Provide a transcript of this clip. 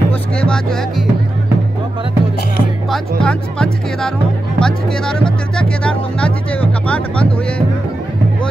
उसके बाद जो है कि पंच केदारों में तृतीय केदार तुंगनाथ जी के कपाट बंद हुए। वो।